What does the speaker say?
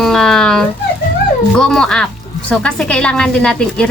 Gomo app. So, kasi kailangan din natin.